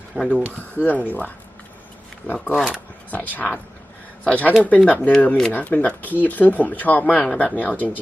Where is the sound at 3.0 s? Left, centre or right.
Centre.